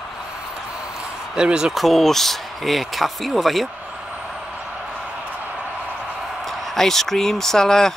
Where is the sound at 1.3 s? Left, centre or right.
Centre.